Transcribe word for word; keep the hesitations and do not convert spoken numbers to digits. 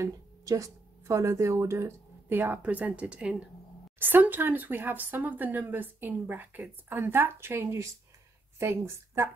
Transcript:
Just follow the order they are presented in. Sometimes we have some of the numbers in brackets, and that changes things. That